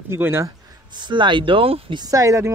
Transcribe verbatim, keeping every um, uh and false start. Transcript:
You're going to slide down the side of the